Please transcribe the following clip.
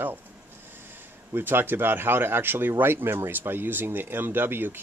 Health. We've talked about how to actually write memories by using the MW key.